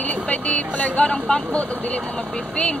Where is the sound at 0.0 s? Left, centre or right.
Left.